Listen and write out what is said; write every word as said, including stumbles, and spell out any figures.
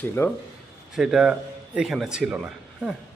ছিল, সেটা এখানে ছিল না। হ্যাঁ।